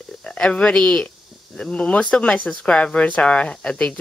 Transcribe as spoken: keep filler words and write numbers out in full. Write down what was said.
Everybody, most of my subscribers are, they do.